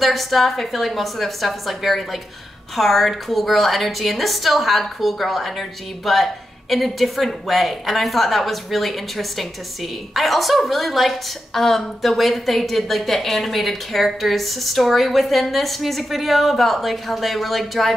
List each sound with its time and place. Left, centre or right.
0.0 s a woman's voice: centre